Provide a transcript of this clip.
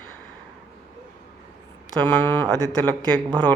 तर मग आदित्यला केक भरवला.